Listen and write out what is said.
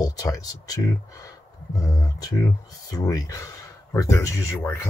Tight. So 2, 2, 3. Right there is usually where I come.